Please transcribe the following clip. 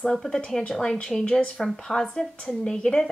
Slope of the tangent line changes from positive to negative.